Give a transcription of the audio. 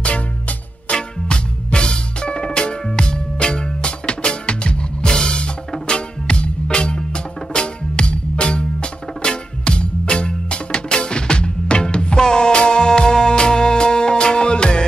Falling.